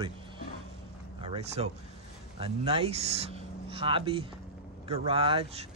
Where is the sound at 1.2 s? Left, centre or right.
Centre.